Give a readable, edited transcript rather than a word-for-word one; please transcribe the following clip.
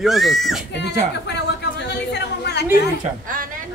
Que fuera guacamole, no le hiciéramos mala cara.